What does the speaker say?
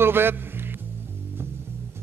Little bit.